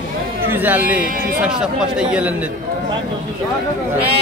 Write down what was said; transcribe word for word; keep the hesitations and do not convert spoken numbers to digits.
iki yüz əlli, iki yüz səksən başda yelinlidir.